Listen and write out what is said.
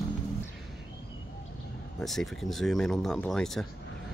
Let's see if we can zoom in on that blighter.